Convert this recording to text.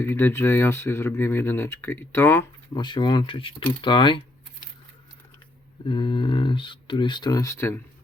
Widać, że ja sobie zrobiłem jedyneczkę i to ma się łączyć tutaj. Z której strony? Z tym.